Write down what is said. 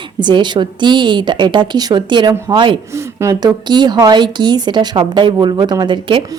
যে সত্যি এটা কি সত্যি এরম হয়, তো কি হয় কি সেটা সবটাই বলবো তোমাদেরকে।